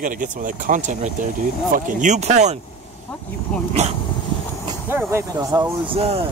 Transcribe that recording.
You gotta get some of that content right there, dude. No, fucking YouPorn. Fuck YouPorn. They're way better. The hell was that?